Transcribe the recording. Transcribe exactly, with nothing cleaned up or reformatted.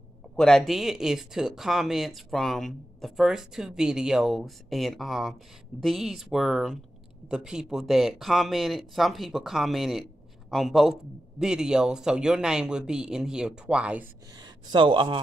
What I did is took comments from the first two videos, and uh, these were the people that commented. Some people commented on both videos, so your name will be in here twice. So, um,